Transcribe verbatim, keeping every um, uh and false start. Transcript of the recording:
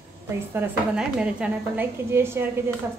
तो इस तरह से बनाएं। मेरे चैनल को लाइक कीजिए, शेयर कीजिए, सब्सक्राइब।